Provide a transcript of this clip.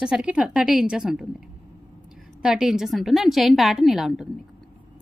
వచ్చేసరికి 30 ఇంచెస్ ఉంటుంది, 30 ఇంచెస్ ఉంటుంది. And chain pattern ఇలా ఉంటుంది మీకు.